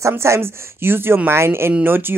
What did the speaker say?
Sometimes use your mind and not your.